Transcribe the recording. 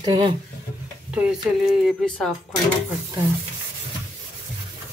हैं, तो इसीलिए ये भी साफ़ करना पड़ता है।